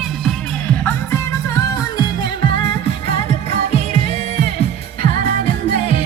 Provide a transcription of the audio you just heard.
언제나 좋은 일들만 가득하기를 바라면 돼.